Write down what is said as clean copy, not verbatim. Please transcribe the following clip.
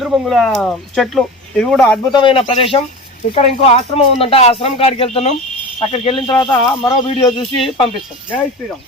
బొంగుల చెట్లు, ఇది కూడా అద్భుతమైన ప్రదేశం. ఇక్కడ ఇంకో ఆశ్రమం ఉందంట, ఆశ్రమం కాడికి వెళ్తున్నాం. అక్కడికి వెళ్ళిన తర్వాత మరో వీడియో చూసి పంపిస్తాం. జై శ్రీరామ్.